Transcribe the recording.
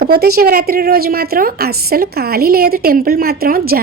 కాకపోతే శివరాత్రి రోజు మాత్రం అస్సలు ఖాళీ లేదు టెంపుల్ మాత్రం.